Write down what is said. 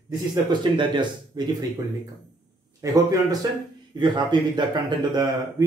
This is the question that has very frequently come. I hope you understand. If you're happy with the content of the